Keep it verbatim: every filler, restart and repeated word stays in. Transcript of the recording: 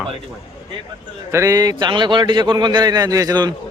तरी चांगल्या क्वालिटीचे कोणकोणते राहील याच्यातून?